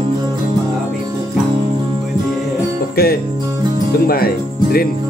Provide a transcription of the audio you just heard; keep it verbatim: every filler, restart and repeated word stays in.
Ok, đúng bài Drin.